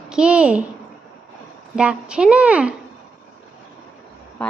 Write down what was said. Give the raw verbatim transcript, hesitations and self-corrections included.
কে ডাকছে না?